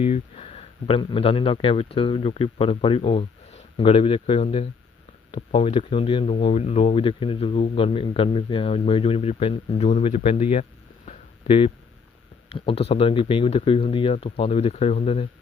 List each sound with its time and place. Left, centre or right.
0.0 s speech: left